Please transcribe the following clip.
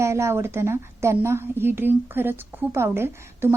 प्यायला आवडतं ना, त्यांना ही ड्रिंक खरंच खूप आवडेल. तुम्हाला.